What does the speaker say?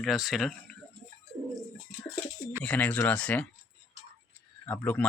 এটা সেল। এখানে এক জোড়া আছে। আপলোক।